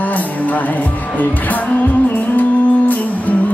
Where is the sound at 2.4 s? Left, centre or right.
Left.